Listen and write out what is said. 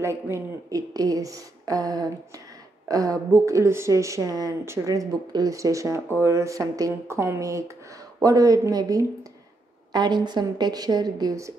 Like when it is a book illustration, children's book illustration, or something comic, whatever it may be, adding some texture gives